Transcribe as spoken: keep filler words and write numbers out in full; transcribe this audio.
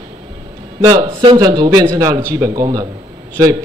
那生成图片是它的基本功能，所以。